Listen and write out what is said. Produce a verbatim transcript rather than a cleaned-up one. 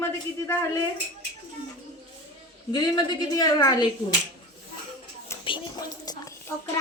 मध्ये किती राहिले? ग्रीन मध्ये किती राहिले एकूण? अकरा.